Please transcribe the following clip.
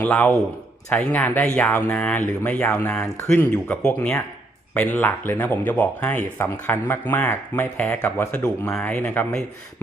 เราใช้งานได้ยาวนานหรือไม่ยาวนานขึ้นอยู่กับพวกเนี้ยเป็นหลักเลยนะผมจะบอกให้สำคัญมากๆ ไม่แพ้กับวัสดุไม้นะครับไม่